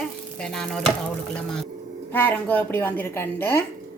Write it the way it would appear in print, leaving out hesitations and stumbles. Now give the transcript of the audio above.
இப்போ நான் ஒரு பவுலுக்குள்ளே பாருங்க எப்படி வந்திருக்கண்டு.